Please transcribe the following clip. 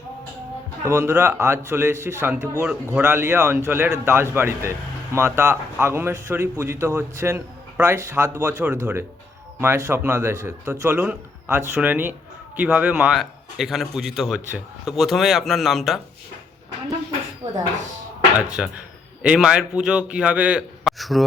তো বন্ধুরা, আজ চলে এসেছি শান্তিপুর ঘোড়ালিয়া অঞ্চলের দাসবাড়িতে। মাতা আগমেশ্বরী পূজিত হচ্ছেন প্রায় 7 বছর ধরে মায়ের স্বপ্নাদেশে। তো চলুন আজ শুনে নিই কীভাবে মা এখানে পূজিত হচ্ছে। তো প্রথমেই আপনার নামটা? আমার নাম পুষ্প দাস। আচ্ছা, এই মায়ের পুজো কীভাবে শুরু?